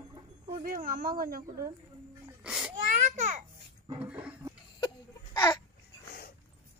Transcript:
Booby, உங்க அம்மா கொஞ்சம் கொடு. எனக்கு.